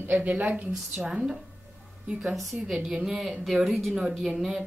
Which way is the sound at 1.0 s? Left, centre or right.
Centre.